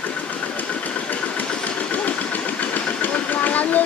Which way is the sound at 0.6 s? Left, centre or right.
Left.